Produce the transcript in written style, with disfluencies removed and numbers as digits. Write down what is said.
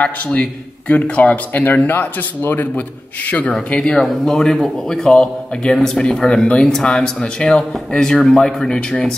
Actually good carbs, and they're not just loaded with sugar, okay? They are loaded with what we call, again in this video you've heard a million times on the channel, is your micronutrients.